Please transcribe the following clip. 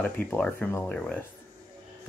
Of people are familiar with.